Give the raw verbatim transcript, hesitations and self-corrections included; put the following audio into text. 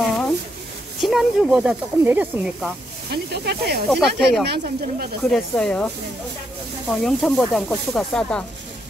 지난주보다 조금 내렸습니까? 아니, 똑같아요. 똑같아요. 지난주에도 만 삼천 원 받았어요. 그랬어요. 어, 영천보단 고추가 싸다.